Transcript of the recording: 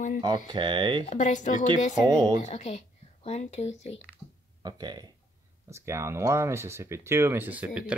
Okay. But I still hold this. Hold. Okay. 1, 2, 3. Okay. Let's count 1, Mississippi 2, Mississippi 3.